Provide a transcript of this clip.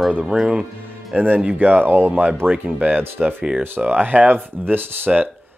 Of the room, and then you've got all of my Breaking Bad stuff here. So I have this set.